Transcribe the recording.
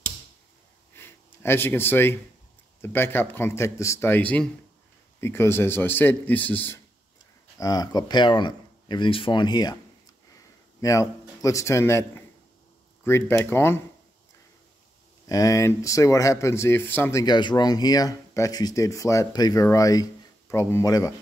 As you can see, the backup contactor stays in because, as I said, this has got power on it. Everything's fine here. Now, let's turn that grid back on and see what happens if something goes wrong here. Battery's dead flat, PVRA problem, whatever.